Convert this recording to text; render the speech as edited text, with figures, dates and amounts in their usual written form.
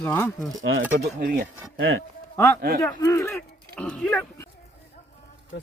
இப்போ இருங்க. ஆ.